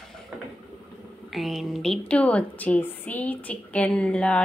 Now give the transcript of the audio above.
And ఇటు వచ్చేసి chicken.